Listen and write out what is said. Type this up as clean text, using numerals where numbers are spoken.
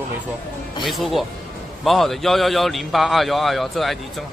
没说，没说过，蛮好的，111082121，这个 ID 真好。